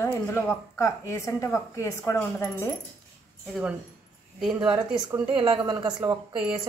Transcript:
ఇందులో ఒక్క ఏసంటే ఒక్క ఏసు కూడా ఉండదండి. ఇదిగోండి, దీని ద్వారా తీసుకుంటే ఇలాగ మనకు అసలు ఒక్క ఏసు.